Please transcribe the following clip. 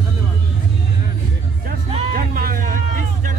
धन्यवाद। इस जन।